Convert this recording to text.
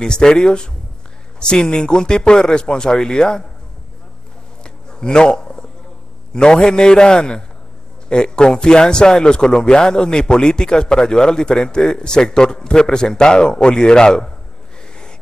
Ministerios sin ningún tipo de responsabilidad. No generan confianza en los colombianos ni políticas para ayudar al diferente sector representado o liderado.